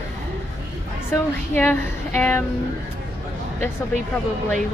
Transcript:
So yeah, this will be probably